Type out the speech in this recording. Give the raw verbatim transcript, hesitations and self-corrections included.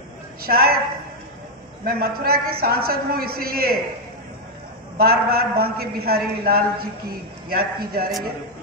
शायद मैं मथुरा की सांसद हूं, इसीलिए बार बार बांके बिहारी लाल जी की याद की जा रही है।